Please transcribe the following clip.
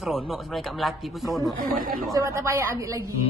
Seronok sebenarnya, kat Melati pun seronok keluar dekat luar. Sebab tak payah ambil lagi.